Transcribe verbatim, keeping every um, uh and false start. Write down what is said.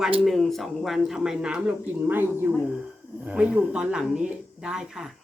วันหนึ่งสองวันทำไมน้ำเรากินไม่อยู่ ไม่อยู่ตอนหลังนี้ได้ค่ะ